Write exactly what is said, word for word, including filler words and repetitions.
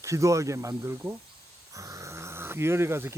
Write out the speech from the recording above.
기도하게 만들고, 열에 가서.